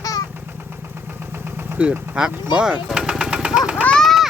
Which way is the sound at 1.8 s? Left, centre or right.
Right.